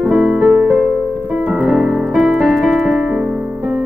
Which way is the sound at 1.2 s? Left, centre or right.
Centre.